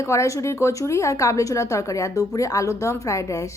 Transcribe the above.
কড়াইশুটির কচুরি আর কাবলি ছোলার তরকারি, আর দুপুরে আলুর দম, ফ্রাইড রাইস।